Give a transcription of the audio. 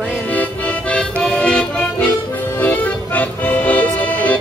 In. Just